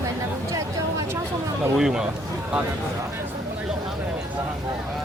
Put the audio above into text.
နှစ်ဘူးယူမှာ။